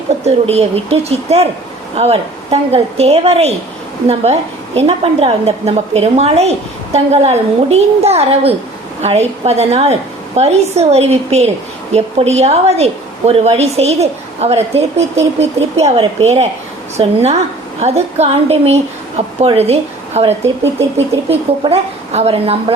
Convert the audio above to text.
புத்தூருடைய விட்டு சித்தர் அவர் தங்கள் தேவரை நம்ம என்ன பண்றா, இந்த நம்ம பெருமாளை தங்களால் முடிந்த அளவு அழைப்பதனால் பரிசு வருவிப்பேன். எப்படியாவது ஒரு வழி செய்து அவரை திருப்பி திருப்பி திருப்பி அவரை பேரை சொன்னா அதுக்கு ஆண்டுமே. அப்பொழுது அவரை திருப்பி திருப்பி திருப்பி கூப்பிட அவரை நம்மள.